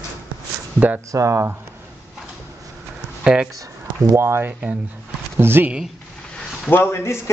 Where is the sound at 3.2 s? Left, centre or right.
Centre.